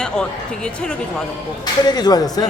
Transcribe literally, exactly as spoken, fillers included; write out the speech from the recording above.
어, 되게 체력이 좋아졌고. 체력이 좋아졌어요?